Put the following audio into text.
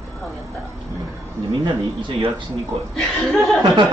買うんやったら。うん。じゃあみんなで一緒に予約しに行こうよ。